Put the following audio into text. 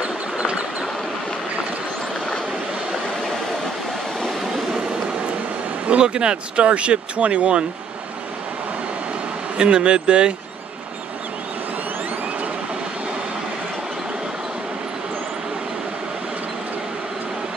We're looking at Starship 21 in the midday.